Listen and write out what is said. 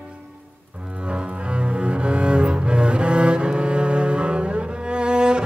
(no speech)